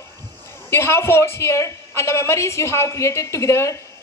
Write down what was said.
You have forged here and the memories you have created together.